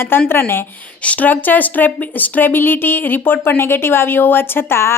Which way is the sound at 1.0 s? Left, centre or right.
Left.